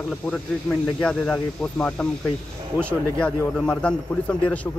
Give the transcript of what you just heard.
پوره ټریټمنټ لګیا دی، د هغې پوسټ مارټم کوي وشو لګیا دی. او د مردان د پولیس هم ډېره شکر.